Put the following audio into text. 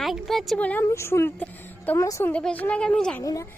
Mic বাজছে বলে আমি শুনতে, তোমরা শুনতে পেয়েছো নাকি আমি জানি না।